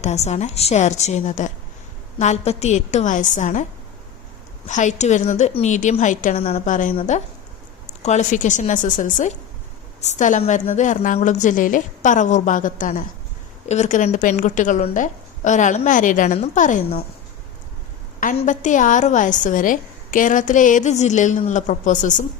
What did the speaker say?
ഡാറ്റാസാണ് share ചെയ്യുന്നത്. 48 വയസ്സാണ്. Height വരുന്നത് മീഡിയം ഹൈറ്റ് ആണെന്നാണ് പറയുന്നത്. Qualification SSLC. സ്ഥലം വരുന്നത് എറണാകുളം ജില്ലയിലെ പറവൂർ ഭാഗത്താണ്. ഇവർക്ക് രണ്ട് പെൺകുട്ടികളുണ്ട്. ഒരാൾ മാരീഡ് ആണെന്നും പറയുന്നു. 56 വയസ്സ് വരെ കേരളത്തിലെ ഏത് ജില്ലയിൽ നിന്നുള്ള പ്രപ്പോസൽസും.